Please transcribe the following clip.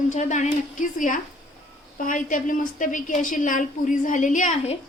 2-4 दाणे नक्कीच घ्या. पहा, इथे आपली मस्तपैकी अशी लाल पुरी झालेली आहे.